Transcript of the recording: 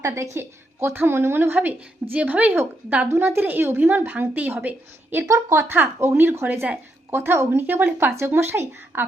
দেখে। কথা মনে মনে ভাবে, যেভাবেই হোক দাদু নাতির এই অভিমান ভাঙতেই হবে। এরপর কথা অগ্নির ঘরে যায়। কথা অগ্নিকে বলে, পাচক মশাই,